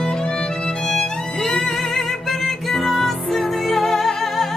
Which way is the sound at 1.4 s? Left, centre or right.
Centre.